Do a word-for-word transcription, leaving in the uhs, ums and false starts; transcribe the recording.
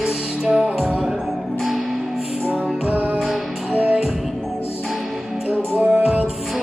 Start from a place the world.